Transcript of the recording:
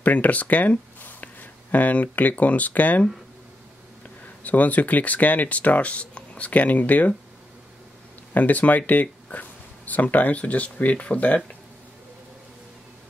Printer scan and click on scan. So once you click scan, it starts scanning there, and this might take some time, so just wait for that.